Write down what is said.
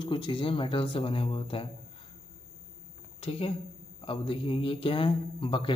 कुछ चीज़ें मेटल से बने हुए होते हैं, ठीक है। अब देखिए ये क्या है, बकेट।